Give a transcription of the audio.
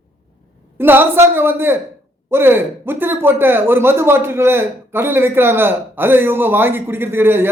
இந்த அரசாங்கம் வந்து ஒரு முத்திரை போட்ட ஒரு மது பாட்டில்களை கடையில் விற்கிறாங்க. அதை இவங்க வாங்கி குடிக்கிறது கிடையாது.